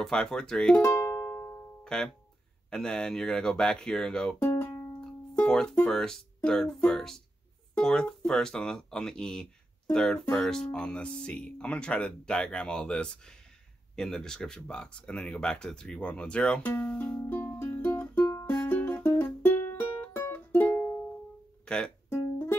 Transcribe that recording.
5, 4, 3. Okay. And then you're gonna go back here and go fourth, first, third, first. Fourth, first on the E, third, first on the C. I'm gonna try to diagram all this in the description box. And then you go back to 3, 1, 1, 0. Okay.